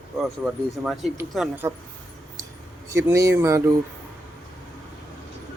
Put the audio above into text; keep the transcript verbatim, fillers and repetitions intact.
ก็สวัสดีสมาชิกทุกท่านนะครับ คลิปนี้มาดู